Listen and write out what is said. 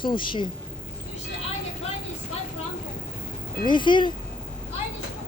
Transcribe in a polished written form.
Суші. Sushi eine kleine ist 2 Franken. Wie viel? Eine Stück.